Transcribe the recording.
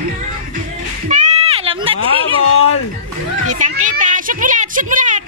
Ah, alam na. Bubble! Kitang-kita. Shoot mo lahat, shoot mo lahat.